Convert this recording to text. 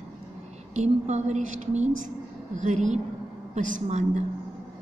Impoverished means गरीब, पसमानदा।